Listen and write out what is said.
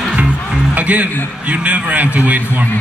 Again, you never have to wait for me.